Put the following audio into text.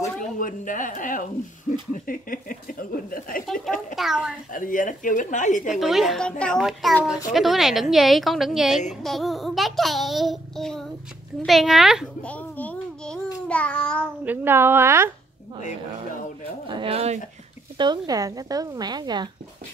Của chú Huynh đó, thấy không? Chú Huynh đó thấy. Bây giờ nó chưa biết nói gì cho Túi. Cái túi này đựng gì? Con đựng gì? Đựng tiền hả? Đựng đồ hả? Tiền đồ nữa. Trời ơi, cái tướng kìa, cái tướng mẹ kìa.